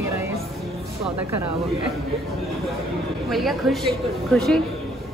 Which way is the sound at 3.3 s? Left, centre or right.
Centre.